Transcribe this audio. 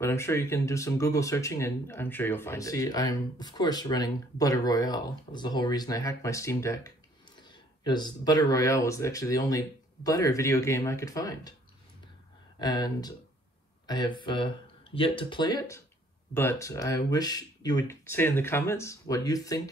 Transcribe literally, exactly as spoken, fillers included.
But I'm sure you can do some Google searching and I'm sure you'll find it. See, I'm of course running Butter Royale. That was the whole reason I hacked my Steam Deck, because Butter Royale was actually the only butter video game I could find. And I have uh, yet to play it, but I wish you would say in the comments what you think.